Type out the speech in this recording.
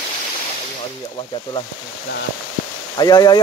Ayo, ayo, ya Allah, jatuhlah. Ayo, ayo, ayo.